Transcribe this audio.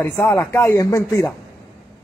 Las calles es mentira.